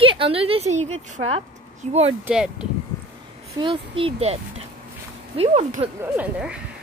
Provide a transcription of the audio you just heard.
Get under this and you get trapped, you are dead. Filthy dead. We want to put Luna in there.